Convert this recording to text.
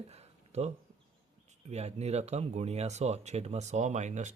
તો વ્યાજની રકમ ગુણ્યા 100 છેદમાં 100 માઇનસ.